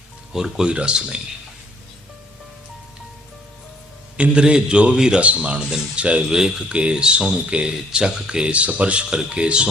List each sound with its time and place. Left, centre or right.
0.3 s speech: centre
4.2 s speech: centre